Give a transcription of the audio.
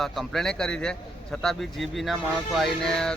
કમ્પ્લેને કરી છે, છતાં બી જીબીના માણસો આવીને.